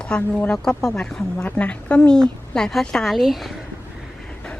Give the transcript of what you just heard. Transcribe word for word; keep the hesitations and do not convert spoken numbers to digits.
ความรู้แล้วก็ประวัติของวัดนะ ก็มีหลายภาษาเลย